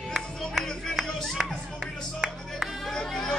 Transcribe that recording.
This is gonna be the video shoot. This is gonna be the song that they do for that video.